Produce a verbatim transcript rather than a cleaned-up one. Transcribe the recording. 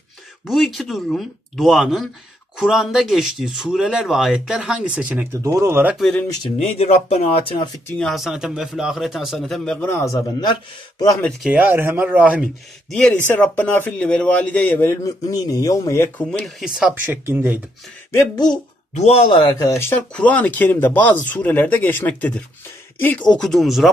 Bu iki durum duanın Kur'an'da geçtiği sureler ve ayetler hangi seçenekte doğru olarak verilmiştir? Neydi? Rabbena atina fid dünya haseneten ve fil ahireti haseneten ve gına azabennar. Rahmetike ya erhamer rahimin. Diğeri ise Rabbena filli vel valideyye velil müminine yevme yekumul hisab şeklindeydi. Ve bu dualar arkadaşlar Kur'an-ı Kerim'de bazı surelerde geçmektedir. İlk okuduğumuz.